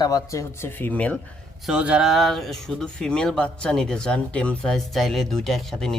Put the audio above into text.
বাচ্চা হচ্ছে female. So যারা শুধু ফিমেল বাচ্চা নিতে চান, টেম সাইজ চাইলে দুইটা একসাথে।